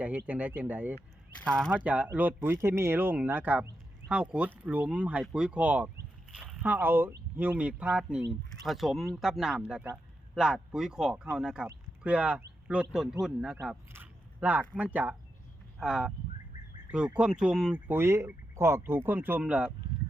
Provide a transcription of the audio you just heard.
จะเฮ็ดจังใดจังใดถ้าเฮาจะลดปุ๋ยเคมีลงนะครับเฮาขุดหลุมให้ปุ๋ยคอก เฮาเอาฮิวมิกพาดนี่ผสมกับน้ำแล้วก็ราดปุ๋ยคอกเฮานะครับ เพื่อลดต้นทุนนะครับ รากมันจะ ถูกความชุ่มปุ๋ยคอกถูกความชุ่มแล้ว